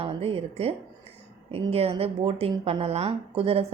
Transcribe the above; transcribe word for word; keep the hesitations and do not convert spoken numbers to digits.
வந்து இருக்குது. இங்கே வந்து போட்டிங் பண்ணலாம், குதிரை.